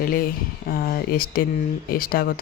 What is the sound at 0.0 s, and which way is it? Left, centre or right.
Speech, left.